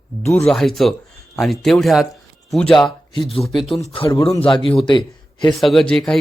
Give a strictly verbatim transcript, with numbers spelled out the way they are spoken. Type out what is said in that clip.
दूर राहायचं. आणि तेवढ्यात पूजा ही झोपेतून खडबडून जागी होते. हे सगळं जे काही.